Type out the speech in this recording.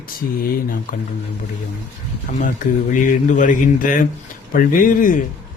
மகிழ்ச்சியை நாம் கண்டுணர முடியும். நமக்கு வெளியிலிருந்து வருகின்ற பல்வேறு